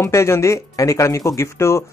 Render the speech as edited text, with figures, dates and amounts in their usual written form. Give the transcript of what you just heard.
Home page ఉంది. And ఇక్కడ మీకు గిఫ్ట్